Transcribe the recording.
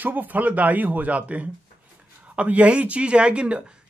शुभ फलदायी हो जाते हैं। अब यही चीज है कि